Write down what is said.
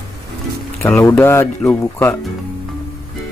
Kalau udah lu buka.